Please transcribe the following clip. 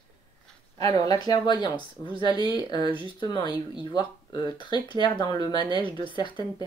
Alors, la clairvoyance, vous allez justement y voir très clair dans le manège de certaines personnes.